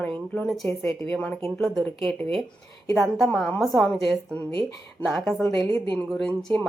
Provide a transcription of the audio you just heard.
మనం ఇంట్లోనే చేసేటివి, మనకి ఇంట్లో దొరికేటివి. ఇదంతా మా అమ్మ స్వామి చేస్తుంది, నాకు అసలు తెలియదు దీని గురించి.